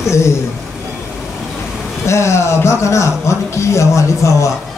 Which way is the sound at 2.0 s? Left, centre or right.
Left.